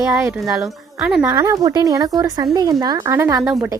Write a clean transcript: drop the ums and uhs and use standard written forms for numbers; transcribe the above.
இருந்தாலும். ஆனால் நானாக போட்டேன்னு எனக்கு ஒரு சந்தேகம் தான். ஆனால் நான் தான் போட்டேன்.